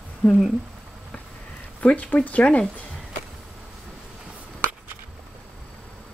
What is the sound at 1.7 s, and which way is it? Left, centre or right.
Speech, left.